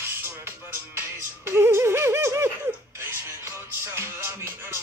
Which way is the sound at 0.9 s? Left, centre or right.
Right.